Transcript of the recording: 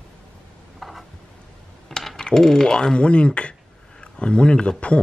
Oh, I'm winning the pawn.